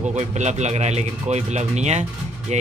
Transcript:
वो कोई बल्ब लग रहा है, लेकिन कोई बल्ब नहीं है। ये।